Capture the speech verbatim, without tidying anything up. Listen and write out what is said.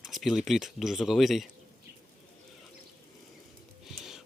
Спілий плід дуже соковитий.